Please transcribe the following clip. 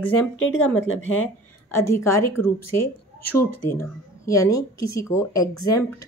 Exempted का मतलब है आधिकारिक रूप से छूट देना, यानी किसी को एग्जेम्प्ट।